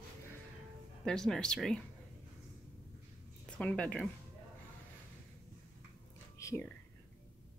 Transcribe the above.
There's nursery. It's one bedroom. Here.